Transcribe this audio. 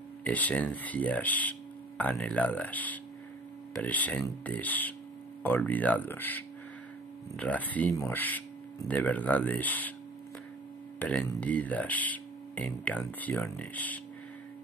Esencias anheladas, presentes olvidados, racimos de verdades prendidas en canciones.